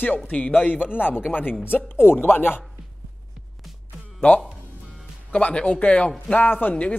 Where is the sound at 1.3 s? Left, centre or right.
Left.